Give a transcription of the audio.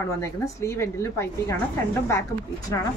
വന്നേക്കുന്നത്. സ്ലീവ് എൻഡിൽ പൈപ്പിംഗ് ആണ്. ഫ്രണ്ടും ബാക്കും പ്ലീറ്റഡ് ആണ്.